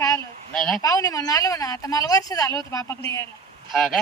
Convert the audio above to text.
काय आलं? नाही ना. पाहुणे म्हणून आलो ना, आता मला वर्ष झालं होतं बापाकडे यायला. हा का?